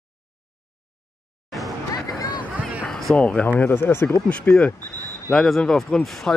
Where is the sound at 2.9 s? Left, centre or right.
Centre.